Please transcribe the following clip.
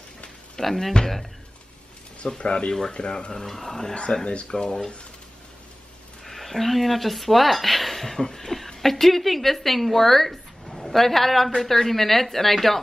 But I'm gonna do it. I'm so proud of you working out, honey. You're setting these goals. I don't even have to sweat. I do think this thing works, but I've had it on for 30 minutes and I don't